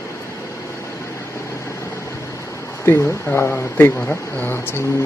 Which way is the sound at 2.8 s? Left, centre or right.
Left.